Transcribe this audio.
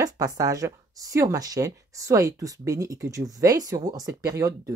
Bref passage sur ma chaîne. Soyez tous bénis et que Dieu veille sur vous en cette période de